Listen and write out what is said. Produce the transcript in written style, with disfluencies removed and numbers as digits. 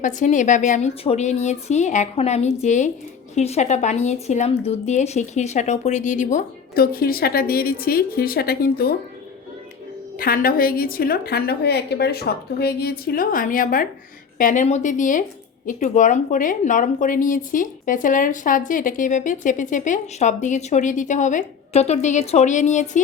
পাচ্ছেন এভাবে আমি ছড়িয়ে নিয়েছি। এখন আমি যে খিরসাটা বানিয়েছিলাম দুধ দিয়ে, সেই খিরসাটা উপরে দিয়ে দিব। তো খিরসাটা দিয়ে দিচ্ছি। খিরসাটা কিন্তু ঠান্ডা হয়ে গিয়েছিল, ঠান্ডা হয়ে একেবারে শক্ত হয়ে গিয়েছিল। আমি আবার প্যানের মধ্যে দিয়ে একটু গরম করে নরম করে নিয়েছি। প্যাচেলারের সাহায্যে এটাকে এভাবে চেপে চেপে সব দিকে ছড়িয়ে দিতে হবে। চতুর্দিকে ছড়িয়ে নিয়েছি।